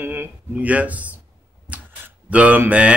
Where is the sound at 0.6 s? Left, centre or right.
Right.